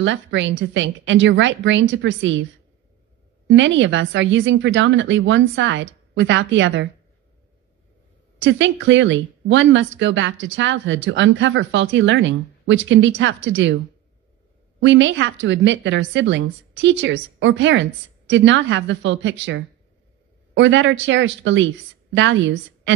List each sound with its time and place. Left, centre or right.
0.0 s speech: right
3.4 s speech: right
8.5 s speech: right
14.8 s speech: right